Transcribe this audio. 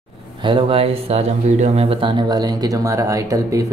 Hello guys, आज हम video में बताने वाले हैं कि जो हमारा आईटेल P।